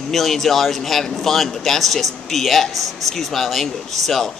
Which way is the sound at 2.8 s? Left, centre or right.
Right.